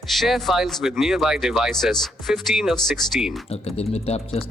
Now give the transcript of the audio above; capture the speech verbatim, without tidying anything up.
Share files with nearby devices, fifteen of sixteen. Okay, దీని మీద tap చేస్తే.